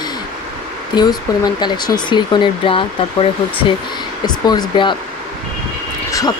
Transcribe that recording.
Huge পরিমাণ collection, সিলিকনের bra, তারপরে হচ্ছে স্পোর্টস ব্রা, সব।